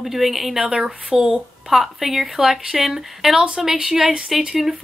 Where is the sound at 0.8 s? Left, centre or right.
Centre.